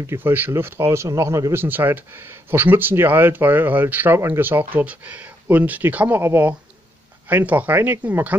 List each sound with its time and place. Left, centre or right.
0.0 s speech: right
1.6 s speech: right